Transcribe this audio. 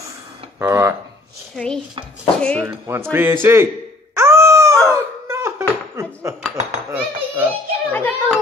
All right. 3, 2, 1. Squishy. Oh, no! I got the